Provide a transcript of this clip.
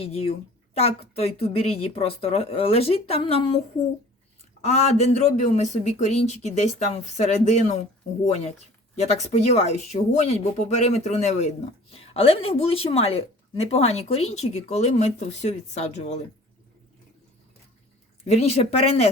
Так, той тубірідій просто лежить там на моху, а дендробіуми собі корінчики десь там всередину гонять. Я так сподіваюся, що гонять, бо по периметру не видно. Але в них були чималі непогані корінчики, коли ми то все відсаджували. Вірніше, перенесли.